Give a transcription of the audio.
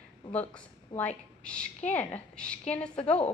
looks like skin. Skin is the goal.